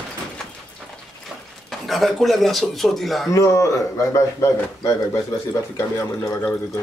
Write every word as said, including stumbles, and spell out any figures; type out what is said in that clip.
Ka fait koulèv la sorti là. Non, bye bye, bye bye, bye bye, bye, bye, bye, caméraman nan pa ka.